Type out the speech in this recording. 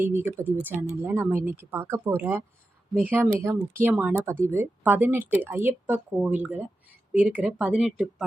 தெய்வீக பதிவு சேனலில் நம்ம இன்றைக்கி பார்க்க போகிற மிக மிக முக்கியமான பதிவு 18 ஐயப்ப கோவில்கள் இருக்கிற 18.